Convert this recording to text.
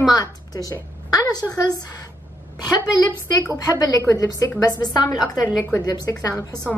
Matte بتجي. أنا شخص بحب ال lipstick وبحب ال liquid lipstick، بس بستعمل أكثر ال liquid lipstick لأنه بحسهم.